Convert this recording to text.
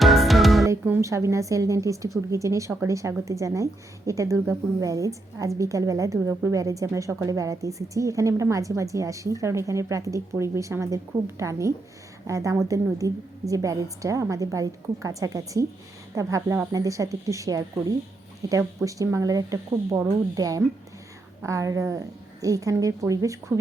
আসসালামু আলাইকুম, সাবিনা's healthy and tasty food কিচেনে সকলে স্বাগত জানাই। এটা দুর্গাপুর ব্যারেজ। আজ বিকালবেলায় দুর্গাপুর ব্যারেজে আমরা সকলে বেড়াতে এসেছি। এখানে আমরা মাঝে মাঝে আসি, কারণ এখানে প্রাকৃতিক পরিবেশ আমাদের খুব টানে। দামোদর নদীর যে ব্যারেজটা আমাদের বাড়ির খুব কাছাকাছি, তা ভাবলাম আপনাদের সাথে একটু শেয়ার করি। এটা পশ্চিমবাংলার একটা খুব বড় ড্যাম, আর এইখানকার পরিবেশ খুবই।